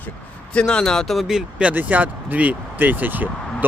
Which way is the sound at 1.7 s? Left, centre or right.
Right.